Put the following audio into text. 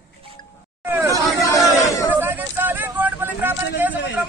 కొనసాగించాలి. కోటిపల్లి గ్రామానికి.